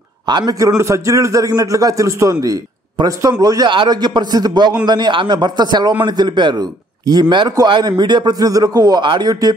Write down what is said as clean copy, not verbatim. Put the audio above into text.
ఆమెకి 2 సర్జరీలు జరిగినట్లుగా తెలుస్తోంది. ప్రస్తుతం రోజా ఆరోగ్య పరిస్థితి బాగుందని ఆమె భర్త సెల్వమణి తెలిపారు. ఈ మేరకు ఆయన మీడియా ప్రతినిధులకు ఓ ఆడియో టేప్